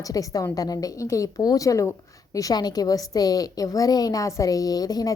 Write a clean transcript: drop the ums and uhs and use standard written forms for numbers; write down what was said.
ఆచరిస్తూ ఉంటానండి. ఇంకా ఈ పూజలు విషయానికి వస్తే ఎవరైనా సరే ఏదైనా.